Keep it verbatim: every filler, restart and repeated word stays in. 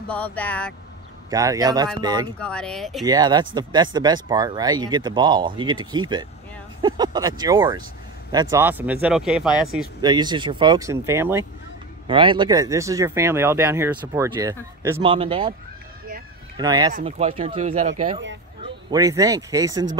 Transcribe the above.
Ball back. Got it. Yeah, that's Then my big. Mom got it. Yeah, that's the that's the best part, right? You Yeah. get the ball. You get to keep it. Yeah. That's yours. That's awesome. Is that okay if I ask these? Uh, this is your folks and family? All right, look at it. This is your family all down here to support you. This is mom and dad? Yeah. Can I ask them a question or two? Is that okay? Yeah. What do you think? Hasten's